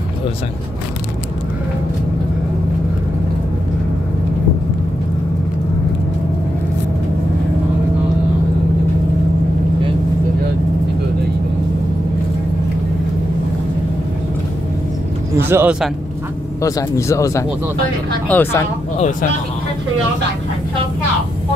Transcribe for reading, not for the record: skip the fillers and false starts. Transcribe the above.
23。你是23，23，你是23，我是23， 23，23。是持有短程车票。